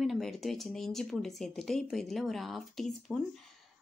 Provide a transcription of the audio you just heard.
நம்ம எடுத்து வச்சிருந்த இஞ்சி பூண்டு சேர்த்துட்டு இப்போ இதில் ஒரு 1/2 டீஸ்பூன்.